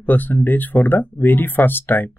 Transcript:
for the very first time.